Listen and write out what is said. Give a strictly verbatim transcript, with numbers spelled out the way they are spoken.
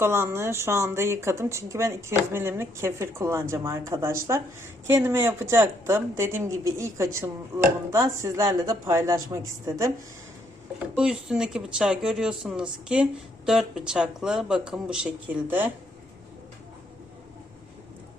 Olanları şu anda yıkadım. Çünkü ben iki yüz milimlik kefir kullanacağım arkadaşlar. Kendime yapacaktım. Dediğim gibi ilk açılımında sizlerle de paylaşmak istedim. Bu üstündeki bıçağı görüyorsunuz ki dört bıçaklı. Bakın bu şekilde.